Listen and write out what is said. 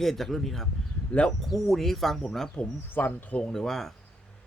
เหตุจากเรื่องนี้ครับ แล้วคู่นี้ฟังผมนะ ผมฟันธงเลยว่า